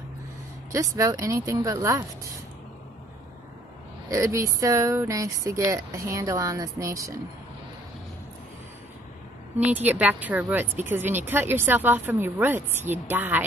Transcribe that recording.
Just vote anything but left. It would be so nice to get a handle on this nation. We need to get back to our roots, because when you cut yourself off from your roots, you die.